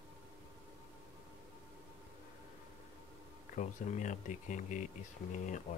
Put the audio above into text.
Trouser में आप देखेंगे इसमें।